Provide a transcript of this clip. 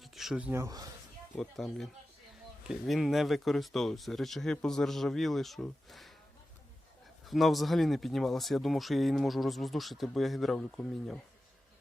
Тільки що зняв. От там він. Він не використовувався. Рычаги позаржавіли, що вона взагалі не піднімалася. Я думав, що я її не можу розвоздушити, бо я гідравліку міняв.